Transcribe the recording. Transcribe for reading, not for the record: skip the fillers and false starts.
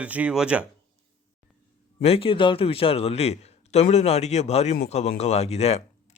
ಅರ್ಜಿ ವಜಾ. ಮೇಕೆದಾಟು ವಿಚಾರದಲ್ಲಿ ತಮಿಳುನಾಡಿಗೆ ಭಾರೀ ಮುಖಭಂಗವಾಗಿದೆ.